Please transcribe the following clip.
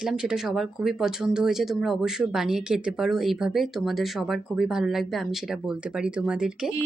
সেটা সবার খুবই পছন্দ হয়েছে। তোমরা অবশ্যই বানিয়ে খেতে পারো এইভাবে, তোমাদের সবার খুবই ভালো লাগবে, আমি সেটা বলতে পারি তোমাদেরকে।